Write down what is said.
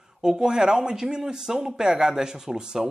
Ocorrerá uma diminuição do pH desta solução.